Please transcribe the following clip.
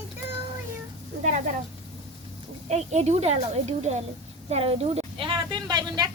দাঁড়া দাঁড়াও, এই এডি উঠে এলো, এডি উঠে এলো, দাঁড়াও, এডি উঠে। এখানে তিন ভাই বোন।